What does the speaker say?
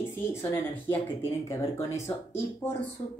Sí, son energías que tienen que ver con eso y por supuesto.